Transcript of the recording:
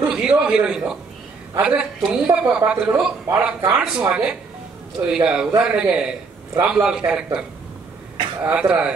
Hero heroine, ಆದ್ರೆ ತುಂಬಾ ಪಾತ್ರಗಳು ಬಹಳ ಕಾಣಿಸುವ ಹಾಗೆ. ಈಗ ಉದಾಹರಣೆಗೆ ರಾಮ್ಲಾಲ್ ಕ್ಯಾರೆಕ್ಟರ್ ಆ ಥರ.